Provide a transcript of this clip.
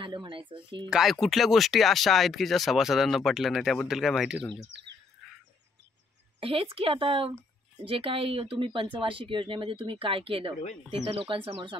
झालं म्हणायचं की. काय कुठल्या गोष्टी अशा आहेत की ज्या सभासदांना पटल्या नाही, त्याबद्दल काय माहिती आहे तुमच्या? हेच की आता जे काय तुम्ही पंचवार्षिक योजनेमध्ये तुम्ही काय केलं ते तर लोकांसमोर.